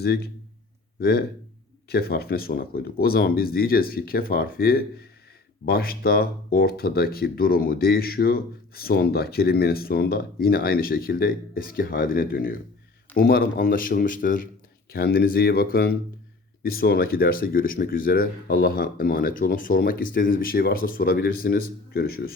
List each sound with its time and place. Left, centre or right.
0.0 s speech: left